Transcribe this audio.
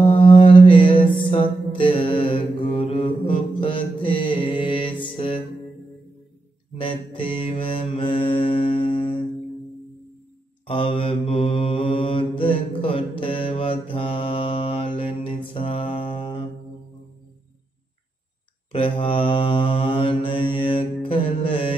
ආර්ය සත්‍ය ගුරු උපදේශ නැතිවම අවබෝධ කොට වදාළ නිසා ප්‍රහාණය කළ.